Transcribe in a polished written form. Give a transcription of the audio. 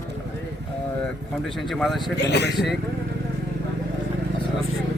फाउंडेशनचे मार्गदर्शक गणपत शेख.